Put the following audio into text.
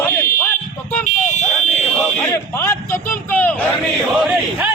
अरे बात तो तुमको, अरे बात तो तुमको। अरे।